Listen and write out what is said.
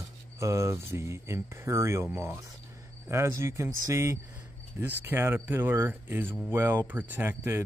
Of the imperial moth. As you can see, this caterpillar is well protected.